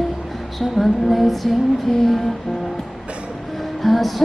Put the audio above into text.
想吻你剪片。遐想。